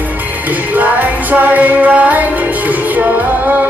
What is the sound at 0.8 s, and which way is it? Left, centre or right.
Music, right.